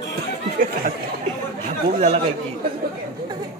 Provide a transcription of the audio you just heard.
खूप झाला काय की.